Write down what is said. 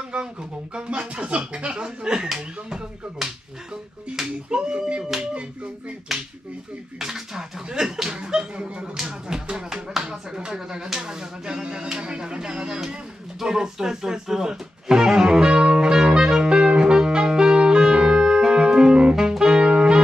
ドドドドド。